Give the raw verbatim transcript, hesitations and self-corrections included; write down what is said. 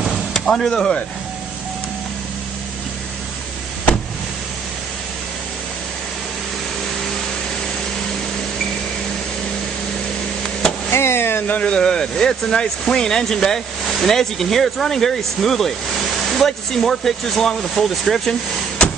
Under the hood. And under the hood. It's a nice clean engine bay, and as you can hear, it's running very smoothly. If you'd like to see more pictures along with a full description,